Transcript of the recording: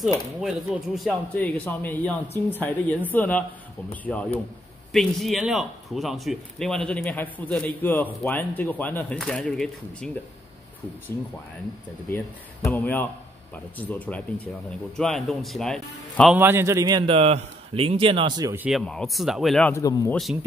我们为了做出像这个上面一样精彩的颜色呢，我们需要用丙烯颜料涂上去。另外呢，这里面还附赠了一个环，这个环呢很显然就是给土星的土星环在这边。那么我们要把它制作出来，并且让它能够转动起来。好，我们发现这里面的零件呢是有些毛刺的，为了让这个模型。